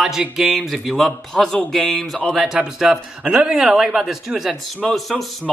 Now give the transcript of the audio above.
Logic games, if you love puzzle games, all that type of stuff. Another thing that I like about this too is that it's so small.